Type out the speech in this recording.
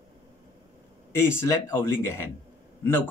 Islet of Langerhans នៅ។